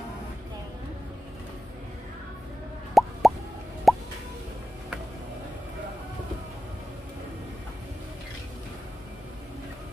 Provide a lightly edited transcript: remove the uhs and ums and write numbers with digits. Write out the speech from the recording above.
네.